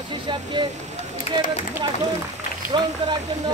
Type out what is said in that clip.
সাহেবকে বিশেষ অতিথির আসন গ্রহণ করার জন্য।